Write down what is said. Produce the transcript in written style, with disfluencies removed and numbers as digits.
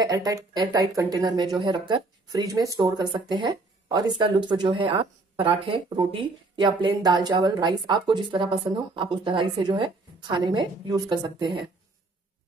Air tight container में जो है रखकर फ्रिज में स्टोर कर सकते हैं। और इसका लुत्फ जो है आप पराठे, रोटी या प्लेन दाल चावल, राइस, आपको जिस तरह पसंद हो आप उस तरह इसे जो है खाने में यूज कर सकते हैं।